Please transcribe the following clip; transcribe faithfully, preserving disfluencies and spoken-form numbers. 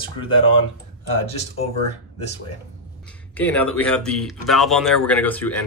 Screw that on uh, just over this way. Okay, now that we have the valve on there, we're gonna go through and